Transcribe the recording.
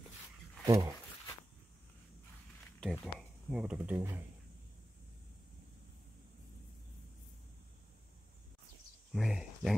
Tuh. Tuh, tuh. Ini gede-gede. Nih, yang